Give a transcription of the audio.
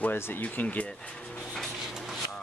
Was that you can get